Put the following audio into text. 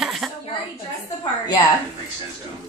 You already dressed the part. Yeah.